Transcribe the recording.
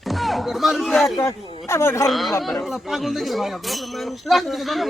মানুষ একটা আমার ঘর পাগল দেখি ভাই আপনি। মানুষ।